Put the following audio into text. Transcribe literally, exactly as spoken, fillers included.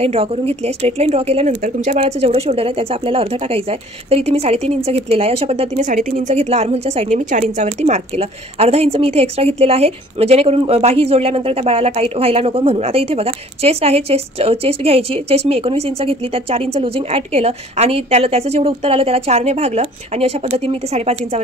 Line draw करून घेतली आहे. Straight line draw केल्यानंतर तुमच्या बाळाचं जेवढं शोल्डर आहे त्याचा आपल्याला अर्धा टाकायचा आहे. तर इथे मी साडेतीन इंच घेतलेला आहे. अशा पद्धतीने साडेतीन इंच घेतला. आर्महोलच्या साईडने मी चार इंचावरती मार्क केला. अर्धा इंच मी इथे एक्स्ट्रा घेतलेला आहे, जेणेकरून बाही जोडल्यानंतर त्या बाळाला टाईट व्हायला नको म्हणून. आता इथे बघा चेस्ट आहे, चेस्ट चेस्ट घ्यायची. चेस्ट मी एकोणवीस इंच घेतली, त्यात चार inch losing add केलं आणि त्याला त्याचं जेवढं उत्तर आलं त्याला चारने भागलं आणि अशा पद्धतीने मी इथे साडेपाच इंचावर.